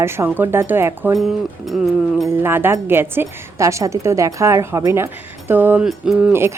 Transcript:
আর শঙ্করদা তো এখন লাদাখ গেছে, তার সাথে তো দেখা আর হবে না। তো।